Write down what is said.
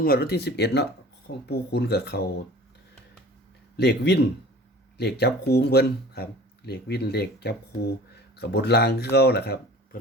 งวดวันที่ 11 เนาะของปู่คุณกับเขา เลขวิน เลขจับคู่ของเพิ่นครับเลขวินเลขจับคู่กับบนรางคือเก่าแหละครับ